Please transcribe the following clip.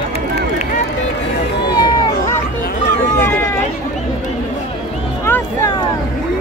Happy New Year! Happy New Year! Awesome!